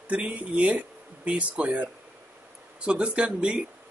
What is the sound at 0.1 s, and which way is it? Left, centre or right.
Speech, right.